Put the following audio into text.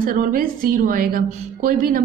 Answer always 0 आएगा। कोई भी।